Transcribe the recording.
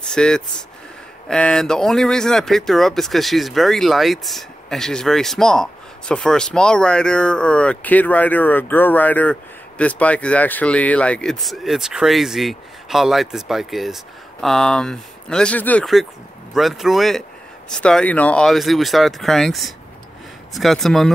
Sits. And the only reason I picked her up is because she's very light and she's very small. So for a small rider or a kid rider or a girl rider, this bike is actually like, it's crazy how light this bike is. And let's just do a quick run through it. Start, you know, obviously we start at the cranks. It's got some